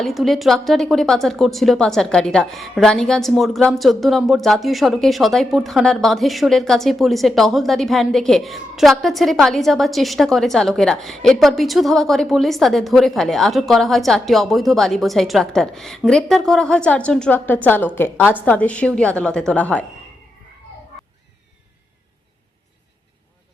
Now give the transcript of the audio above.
বালি তুলে ট্রাক্টরে করে পাচার করছিল পাচারকারীরা। রানীগঞ্জ মোড়গ্রাম 14 নম্বর জাতীয় সড়কে সদাইপুর থানার বাঁধেশ্বরের কাছে পুলিশের টহলদারি ভ্যান দেখে ট্রাক্টর ছেড়ে পালিয়ে যাবার চেষ্টা করে চালকেরা। এরপর পিছু ধাওয়া করে পুলিশ তাদের ধরে ফেলে। আটক করা হয় 4টি অবৈধ বালি বোঝাই ট্রাক্টর। গ্রেপ্তার করা হয় 4 জন ট্রাক্টর চালককে। আজ তাদের সিউড়ি আদালতে তোলা হয়।